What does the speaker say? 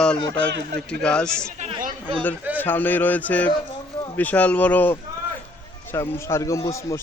মোটা একটি গাছ। আমাদের সামনেই রয়েছে বিশাল বড় ষাট গম্বুজ।